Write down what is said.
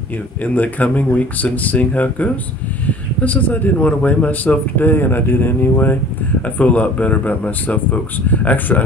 in the coming weeks and seeing how it goes. But since I didn't want to weigh myself today, and I did anyway, I feel a lot better about myself, folks. Actually, I